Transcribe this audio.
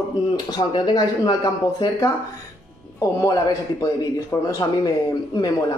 O sea, aunque no tengáis un Alcampo cerca, os mola ver ese tipo de vídeos, por lo menos a mí me mola.